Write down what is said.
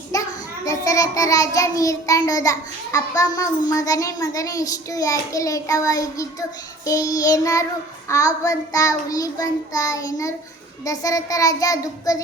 ದಶರಥ ರಾಜ ನೀರು ತಗೊಂಡೋದ. ಅಪ್ಪ ಅಮ್ಮ, "ಮಗನೇ ಮಗನೇ, ಇಷ್ಟು ಯಾಕೆ ಲೇಟವಾಗಿತ್ತು? ಏನಾರು ಹಾವು ಬಂತ, ಹುಲಿ ಬಂತ ಏನಾರು?" ದಶರಥ ರಾಜ ದುಃಖದ.